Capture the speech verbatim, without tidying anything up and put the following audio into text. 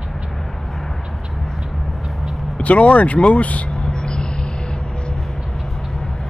It's an orange moose.